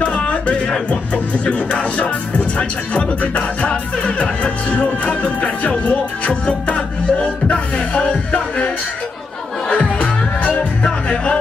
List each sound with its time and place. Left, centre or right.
0.0 s speech: left
7.5 s music: left
10.5 s music: left